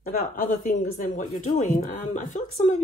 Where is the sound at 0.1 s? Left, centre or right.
Left.